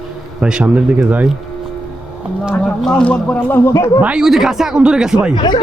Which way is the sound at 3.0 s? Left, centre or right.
Centre.